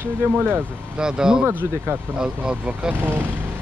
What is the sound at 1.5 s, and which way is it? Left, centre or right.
Speech, right.